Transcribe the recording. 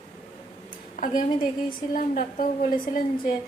আগে আমি দেখিয়েছিলাম, ডাক্তারবাবু বলেছিলেন যে।